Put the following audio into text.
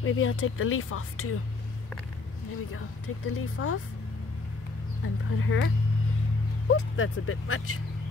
Maybe I'll take the leaf off too. There we go. Take the leaf off and put her. Oop, that's a bit much.